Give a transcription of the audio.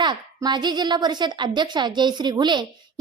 माजी जिल्हा परिषद अध्यक्षा जयश्री घुले.